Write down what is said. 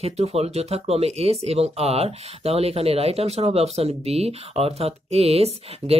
ক্ষেত্রফল যথাক্রমে এস এবং আর। তাহলে এখানে রাইট আনসার হবে অপশান বি, অর্থাৎ এস।